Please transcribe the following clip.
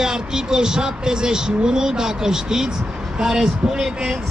Articol 71, dacă știți, care spune că